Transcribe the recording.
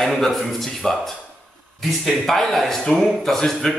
150 Watt. Die Standby-Leistung, das ist wirklich